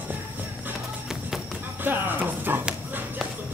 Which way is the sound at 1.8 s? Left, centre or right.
Right.